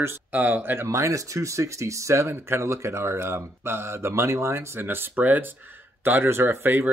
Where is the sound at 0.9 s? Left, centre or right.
Right.